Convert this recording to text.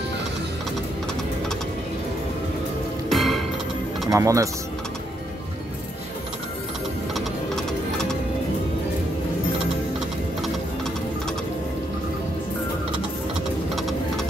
Come on, bonus.